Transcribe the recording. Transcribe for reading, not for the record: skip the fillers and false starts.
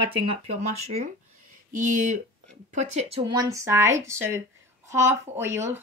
Cutting up your mushroom, you put it to one side, so half oil,